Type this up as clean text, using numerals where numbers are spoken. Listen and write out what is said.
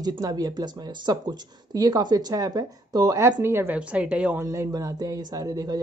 जितना भी है प्लस माइनस सब कुछ। तो ये काफ़ी अच्छा ऐप है। तो ऐप नहीं यार, वेबसाइट है, ये ऑनलाइन बनाते हैं ये सारे, देखा जाए।